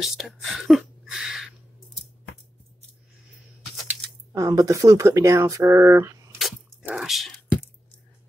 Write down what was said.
Stuff. But the flu put me down for, gosh,